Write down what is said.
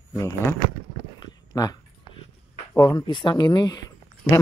Nih ya. Nah, pohon pisang ini.